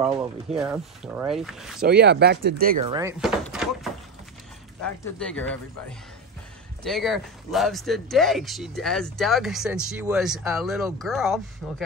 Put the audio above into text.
All over here, alrighty. So yeah, back to Digger, right? Back to Digger, everybody. Digger loves to dig. She has dug since she was a little girl, okay?